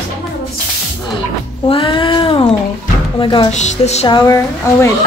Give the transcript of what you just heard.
Wow. Oh my gosh, this shower. Oh wait,